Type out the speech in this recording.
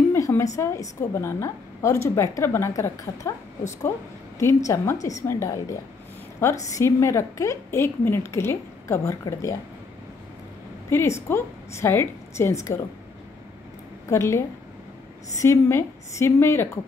में हमेशा इसको बनाना। और जो बैटर बना कर रखा था उसको 3 चम्मच इसमें डाल दिया और सिम में रख के 1 मिनट के लिए कवर कर दिया। फिर इसको साइड चेंज करो, कर लिया। सिम में ही रखो।